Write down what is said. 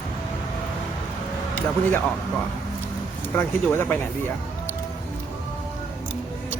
เดี๋ยวพรุ่งนี้จะออกก่อน กำลังคิดอยู่ว่าจะไปไหนดีอะ